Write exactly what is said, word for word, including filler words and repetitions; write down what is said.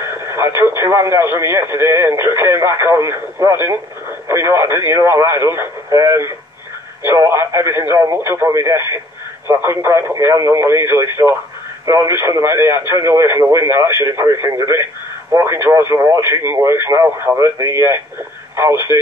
I took two handouts with me yesterday and came back on. No, I didn't. But you know what I did? You know what I might have done. Um, so I, everything's all mucked up on my desk, so I couldn't quite put my hand on one easily. So no, I'm just putting them out there. I turned away from the wind now. That should improve things a bit. Walking towards the water treatment works now. I'm at the uh, power station.